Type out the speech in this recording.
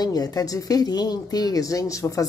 Tá diferente, gente, vou fazer.